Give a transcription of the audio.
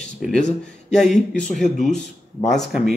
Beleza? E aí isso reduz basicamente